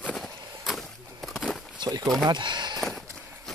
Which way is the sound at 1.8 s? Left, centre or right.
Right.